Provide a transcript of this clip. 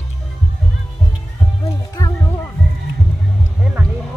Mình thơm luôn. Thế mà đi.